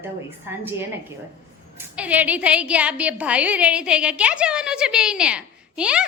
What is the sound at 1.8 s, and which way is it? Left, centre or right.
A woman's voice, centre.